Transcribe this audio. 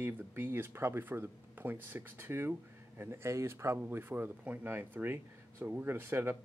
The B is probably for the 0.62, and A is probably for the 0.93. So we're going to set it up.